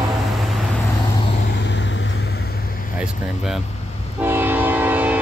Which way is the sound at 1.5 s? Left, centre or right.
Left.